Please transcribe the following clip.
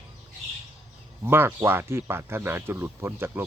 มากกว่าที่ปรารถนาจะหลุดพ้นจากโลก